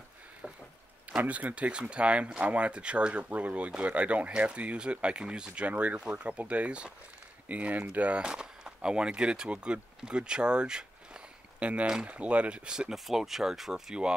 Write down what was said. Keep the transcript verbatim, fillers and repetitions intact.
I'm just gonna take some time. I want it to charge up really, really good. I don't have to use it. I can use the generator for a couple days, and uh, I wanna get it to a good, good charge, and then let it sit in a float charge for a few hours.